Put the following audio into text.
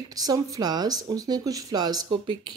Some flowers, उसने कुछ flowers को पिक।